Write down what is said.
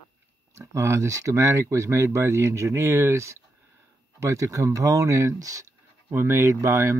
The schematic was made by the engineers, but the components were made by a